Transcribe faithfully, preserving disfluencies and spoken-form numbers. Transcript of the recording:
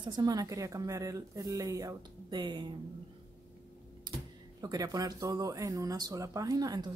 Esta semana quería cambiar el, el layout de... Lo quería poner todo en una sola página, entonces.